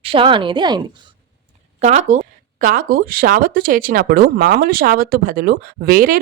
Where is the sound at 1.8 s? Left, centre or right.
Right.